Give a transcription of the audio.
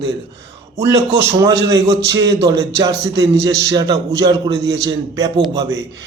উল্লেখ্য, সময় যত এগোচ্ছে দলের জার্সিতে নিজের সেরাটা উজাড় করে দিয়েছেন ব্যাপকভাবে।